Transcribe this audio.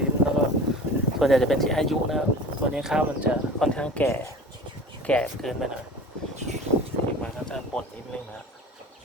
แล้วก็ ส่วนใหญ่จะเป็นที่อายุนะครับตัวนี้ข้าวมันจะค่อนข้างแก่ แก่เกินไปหน่อย มาก็จะป่นนิดนึงนะ